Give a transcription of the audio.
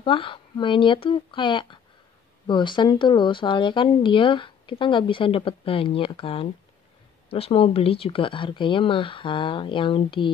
Mainnya tuh kayak bosen tuh loh, soalnya kan dia kita nggak bisa dapat banyak kan. Terus mau beli juga harganya mahal. Yang di